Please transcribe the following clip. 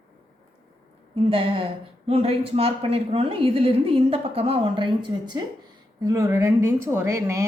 இந்த 3.5 inch mark பண்ணியிருக்கிறோம்ல, இதிலிருந்து இந்த பக்கமாக 1.5 இன்ச் வச்சு இதில் ஒரு 2 இன்ச் ஒரே.